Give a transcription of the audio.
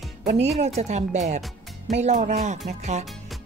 วันนี้เราจะทำแบบไม่ล่อรากนะคะ